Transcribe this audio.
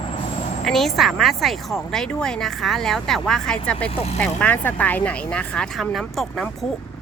อันนี้สามารถใส่ของได้ด้วยนะคะ แล้วแต่ว่าใครจะไปตกแต่งบ้านสไตล์ไหนนะคะทำน้ำตกน้ำพุ